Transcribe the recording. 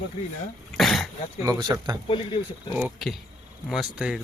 बकरी ना. बघू शकता. पलीकडे येऊ शकतो. ओके, मस्त आहे.